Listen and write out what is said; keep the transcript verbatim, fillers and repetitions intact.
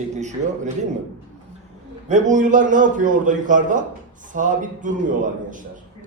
Gerçekleşiyor. Öyle değil mi? Ve bu uydular ne yapıyor orada yukarıda? Sabit durmuyorlar gençler.